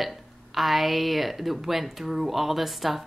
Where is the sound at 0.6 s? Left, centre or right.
Centre.